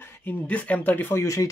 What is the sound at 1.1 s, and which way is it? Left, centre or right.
Speech, left.